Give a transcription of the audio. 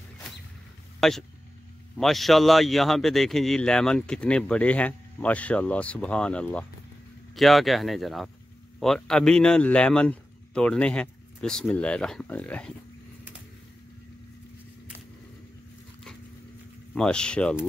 माशाल्लाह यहाँ पे देखें जी लेमन कितने बड़े हैं, माशाल्लाह सुबहान अल्लाह, क्या कहने जनाब। और अभी ना लेमन तोड़ने हैं। बिस्मिल्लाहिर्रहमानिर्रहीम। माशाल्लाह।